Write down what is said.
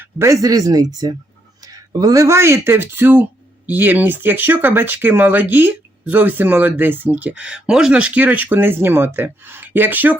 Без різниці. Вливаєте в цю ємність. Якщо кабачки молоді, зовсім молодесенькі, можна шкірочку не знімати. Якщо